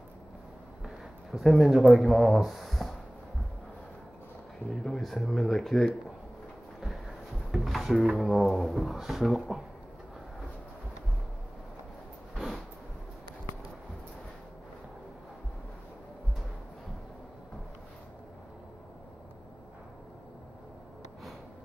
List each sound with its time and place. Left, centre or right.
0.8 s speech: centre
4.8 s speech: centre
7.5 s drawer open or close: centre
8.0 s speech: centre
12.4 s a sound: centre